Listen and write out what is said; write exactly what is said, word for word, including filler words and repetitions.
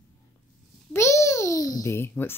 B. B. What